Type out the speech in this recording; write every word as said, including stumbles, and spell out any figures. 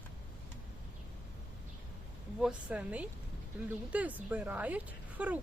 Восени люди збирають фрукти.